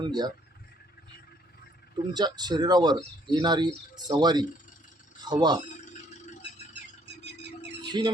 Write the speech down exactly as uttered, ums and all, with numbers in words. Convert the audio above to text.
घ्या. तुमच्या शरीरावर येणारी सवारी हवा ही.